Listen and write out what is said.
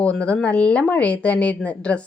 പോകുന്നത് നല്ല മഴയത്ത് തന്നെ ഇരുന്ന്. ഡ്രസ്സ്.